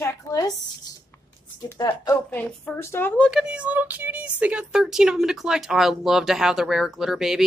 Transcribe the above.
Checklist. Let's get that open first off. Look at these little cuties. They got 13 of them to collect. Oh, I love to have the rare Glitterbaby.